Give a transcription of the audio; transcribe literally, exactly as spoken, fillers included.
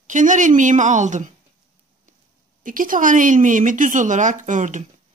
Kenar ilmeğimi aldım. İki tane ilmeğimi düz olarak ördüm.